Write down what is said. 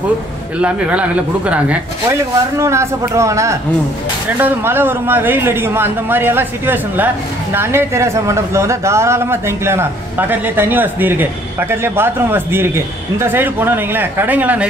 எல்லாமே வேளாங்கண்ணில் கொடுக்குறாங்க. கோயிலுக்கு வரணும்னு ஆசைப்படுறவங்கண்ணா, ரெண்டாவது மழை வருமா வெயில் அடிக்குமா அந்த மாதிரி எல்லாம் சுச்சுவேஷனில் இந்த அன்னை தெரசா மண்டபத்தில் வந்து தாராளமாக தங்கிக்கலாம்ண்ணா. பக்கத்துலேயே தண்ணி வசதி இருக்குது, பக்கத்துலேயே பாத்ரூம் வசதி இருக்குது. இந்த சைடு போனோம்னு வைங்களேன், கடைங்கெல்லாம் நிறைய.